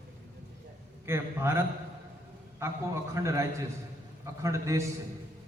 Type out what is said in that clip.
કે ભારત આખું અખંડ રાજ્ય છે, અખંડ દેશ છે.